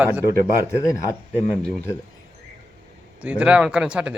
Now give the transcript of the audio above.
8 દોઢે 12 થઈ જાય ને, 7 mm જેવું થઈ જાય. તો એ દ્રાવણ કરીને છાંટી દે.